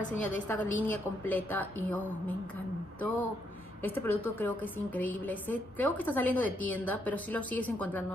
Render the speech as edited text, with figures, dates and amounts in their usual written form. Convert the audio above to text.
Reseña de esta línea completa y oh, me encantó. Este producto creo que es increíble. Creo que está saliendo de tienda, pero sí lo sigues encontrando.